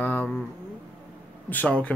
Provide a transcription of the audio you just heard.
So I can